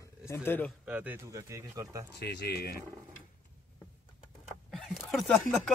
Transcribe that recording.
Entero. Espérate tú, que aquí hay que cortar. Sí. Cortando.